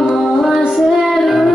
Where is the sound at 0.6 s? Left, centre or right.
Centre.